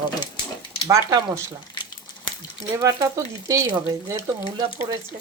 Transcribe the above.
হবে। বাটা মশলা, ধনে বাটা তো দিতেই হবে, যেহেতু মূলা পড়েছে।